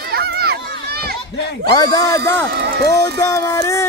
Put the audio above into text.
Ahí está, ahí está. Punto amarillo.